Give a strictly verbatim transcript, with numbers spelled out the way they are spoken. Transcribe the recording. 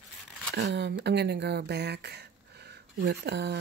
Um, I'm gonna go back with uh,